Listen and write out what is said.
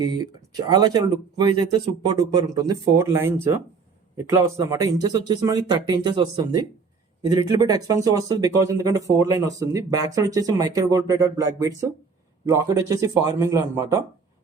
చాలా చాలా look wise అయితే సూపర్ డూపర్ ఉంటుంది. 4 లైన్స్ ఇట్లా వస్తుంది అనమాట. ఇంచెస్ వచ్చేసి మనకి 30 ఇంచెస్ వస్తుంది. ఇది little bit expensive వస్తుంది because ఎందుకంటే 4 లైన్ వస్తుంది. బ్యాక్ సైడ్ వచ్చేసి micro gold plated black beads, locket వచ్చేసి ఫార్మింగ్ లో అనమాట.